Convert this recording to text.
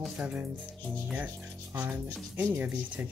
Sevens yet on any of these tickets.